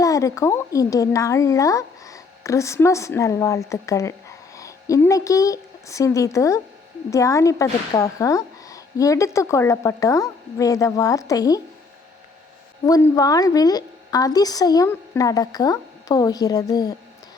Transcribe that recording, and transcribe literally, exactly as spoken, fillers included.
எல்லாருக்கும் இன்றைய நாளில் கிறிஸ்மஸ் நல்வாழ்த்துக்கள். இன்னைக்கு சிந்தித்து தியானிப்பதற்காக எடுத்துக்கொள்ளப்பட்ட வேத வார்த்தை, உன் வாழ்வில் அதிசயம் நடக்க போகிறது.